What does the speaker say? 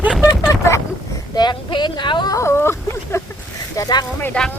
แต่งเพลงเอา จะดังไม่ดัง